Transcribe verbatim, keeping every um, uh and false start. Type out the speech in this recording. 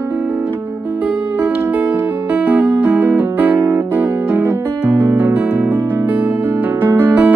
(no speech)